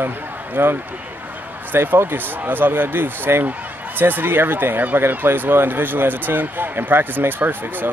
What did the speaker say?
You know, stay focused. That's all we got to do. Same intensity, everything. Everybody got to play as well individually as a team, and practice makes perfect. So.